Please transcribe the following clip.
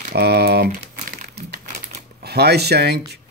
High shank.